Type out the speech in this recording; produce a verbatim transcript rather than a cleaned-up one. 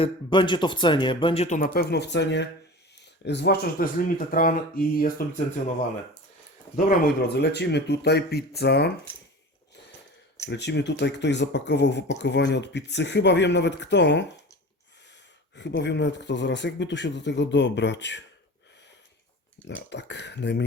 Będzie to w cenie, będzie to na pewno w cenie. Zwłaszcza że to jest limited run i jest to licencjonowane. Dobra, moi drodzy, lecimy tutaj, pizza. Lecimy tutaj, ktoś zapakował w opakowanie od pizzy. Chyba wiem nawet kto. Chyba wiem nawet kto. Zaraz, jakby tu się do tego dobrać. No tak, najmniej.